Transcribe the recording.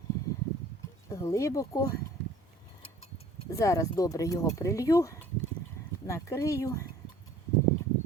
Глибоко. Зараз добре його прилью, накрию.